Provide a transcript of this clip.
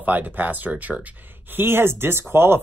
To pastor a church. He has disqualified.